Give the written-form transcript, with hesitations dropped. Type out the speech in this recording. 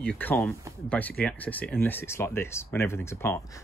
You can't basically access it unless it's like this, when everything's apart.